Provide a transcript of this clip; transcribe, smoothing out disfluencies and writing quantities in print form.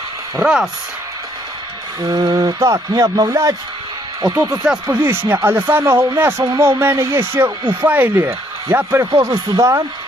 Раз. Так, не обновлять. Отут оце сповіщення, але саме головне, що воно в мене є ще у файлі. Я переходжу сюди.